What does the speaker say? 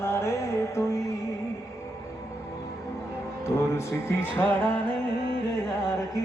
রে তুই, তোর স্মৃতি ছাড়া নেই রে আর কি।